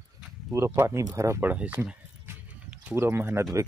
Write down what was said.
पूरा पानी भरा पड़ा है इसमें, पूरा मेहनत।